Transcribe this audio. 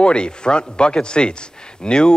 40 front bucket seats, new